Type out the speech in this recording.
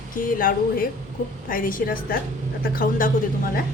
की लाडू हे खूप फायदेशीर असतात. आता खाऊन दाखवते तुम्हाला.